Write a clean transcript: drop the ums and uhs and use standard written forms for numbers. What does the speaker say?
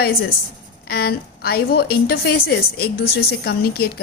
Devices and IO interfaces एक दूसरे से कम्युनिकेट।